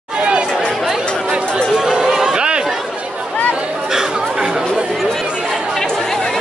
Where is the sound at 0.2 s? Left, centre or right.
Right.